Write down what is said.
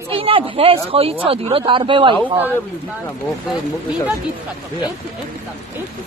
წინა დღეს ხო იცოდი რომ დარბევა იყო? მინდა გითხრათ, რომ ერთი.